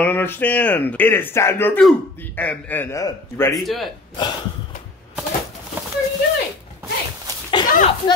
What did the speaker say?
Don't understand. It is time to review the M&M. You ready? Let's do it. What are you doing? Hey, stop!